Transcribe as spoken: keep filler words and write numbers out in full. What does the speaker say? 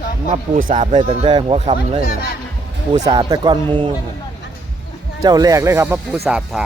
มาปูสาดไว้ตั้งแต่หัวค่ำเลยนะ ปูสาดแต่ก่อนหมู่ เจ้าแรกเลยครับมาปูสาดถา